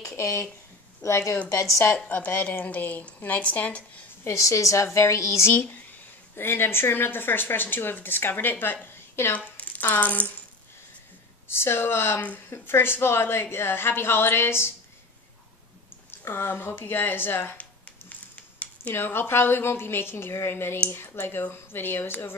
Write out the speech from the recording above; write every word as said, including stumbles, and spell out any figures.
A Lego bed set, a bed and a nightstand. This is uh, very easy, and I'm sure I'm not the first person to have discovered it, but, you know, um, so, um, first of all, I'd like, uh, happy holidays. Um, hope you guys, uh, you know, I'll probably won't be making very many Lego videos over.